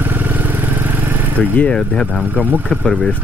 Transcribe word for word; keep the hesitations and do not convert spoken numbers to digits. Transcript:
तो ये अयोध्या धाम का मुख्य प्रवेश।